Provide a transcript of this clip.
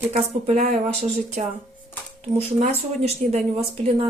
Яка спопиляє ваше життя. Тому що на сьогоднішній день у вас пелена.